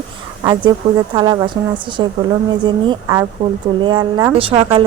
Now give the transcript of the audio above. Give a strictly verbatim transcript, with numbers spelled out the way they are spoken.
আর যে পূজার থালা বাসন আছে সেগুলো মেজে নিই আর ফুল তুলে আনলাম। সকালে।